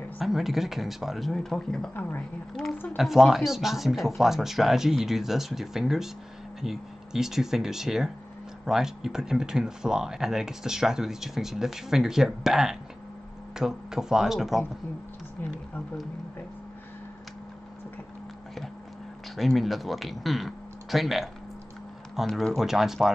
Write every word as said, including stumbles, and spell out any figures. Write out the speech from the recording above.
I'm really good at killing spiders. What are you talking about? All right, yeah. Well, sometimes And flies. You should see me kill flies. But strategy, you do this with your fingers, and you these two fingers here, right? You put in between the fly, and then it gets distracted with these two fingers. You lift your finger here, bang! Kill, kill flies, oh, no problem. You, you just nearly elbowed me in the face. It's okay. Okay. Train me in leatherworking. Hmm. Train me. On the road, or giant spider.